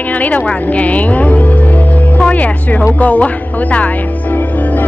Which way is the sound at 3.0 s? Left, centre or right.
Left.